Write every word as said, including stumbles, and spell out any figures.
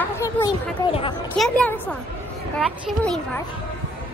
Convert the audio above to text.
At the trampoline park right now. I can't be on this long. We're at the trampoline park.